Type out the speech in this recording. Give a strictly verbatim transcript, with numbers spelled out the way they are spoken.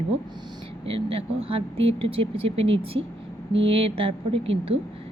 দেখো, হাত দিয়ে একটু চেপে চেপে নিচ্ছি, নিয়ে তারপরে কিন্তু।